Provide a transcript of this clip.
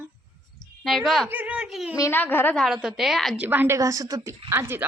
नाही ग, मी ना घर झाडत होते, आजी भांडे घासत होती. आजी.